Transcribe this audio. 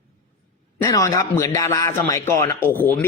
แน่นอนครับเหมือนดาราสมัยก่อนโอ้โห